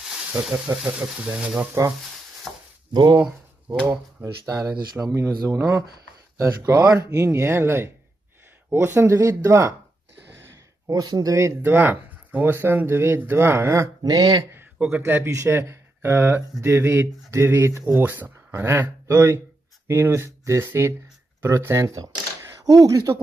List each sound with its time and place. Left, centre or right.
0.3 s speech: centre
1.7 s speech: right
2.5 s chopping: centre
2.9 s speech: right
4.2 s speech: right
5.0 s speech: centre
5.6 s speech: right
10.9 s speech: right
11.6 s speech: right
14.0 s speech: right
15.0 s speech: right
15.3 s speech: right
16.0 s speech: right
18.0 s speech: right